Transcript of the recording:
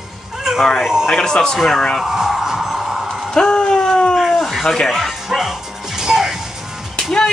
Alright, I gotta stop screwing around. Okay.